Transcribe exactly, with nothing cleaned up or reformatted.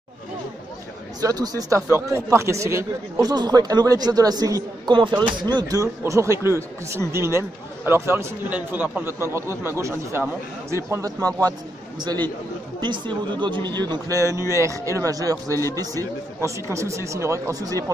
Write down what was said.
Salut à tous, c'est Staffer pour Parc Ciré. Aujourd'hui on se retrouve avec un nouvel épisode de la série Comment faire le signe deux. Aujourd'hui on se retrouve avec le signe d'Eminem. Alors faire le signe d'Eminem, il faudra prendre votre main droite ou votre main gauche indifféremment. Vous allez prendre votre main droite, vous allez baisser vos deux doigts du milieu, donc l'annulaire et le majeur, vous allez les baisser. Ensuite, comme si vous faisiez le signe rock. Ensuite vous allez prendre